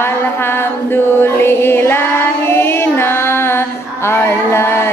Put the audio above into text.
Alhamdulillahina ala.